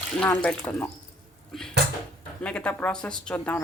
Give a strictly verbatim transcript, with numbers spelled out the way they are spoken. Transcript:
నానబెట్టుకుందాం. మిగతా ప్రాసెస్ చూద్దాం.